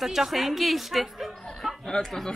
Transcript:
За, жоохон энгийн хэлтэй.